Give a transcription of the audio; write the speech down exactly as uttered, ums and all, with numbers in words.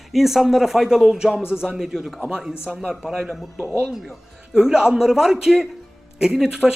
İnsanlara faydalı olacağımızı zannediyorduk ama insanlar parayla mutlu olmuyor. Öyle anları var ki elini tutacak.